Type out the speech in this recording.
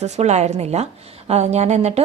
Successful ആയിരുന്നില്ല. ഞാൻ എന്നിട്ട്.